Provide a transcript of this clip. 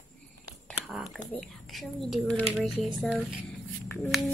Talk. They actually do it over here, so.